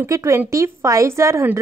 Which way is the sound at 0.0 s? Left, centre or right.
Right.